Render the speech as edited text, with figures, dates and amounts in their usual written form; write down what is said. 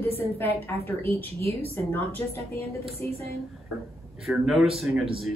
Disinfect after each use and not just at the end of the season. If you're noticing a disease